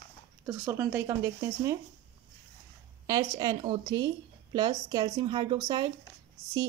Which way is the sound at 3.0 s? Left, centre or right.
Centre.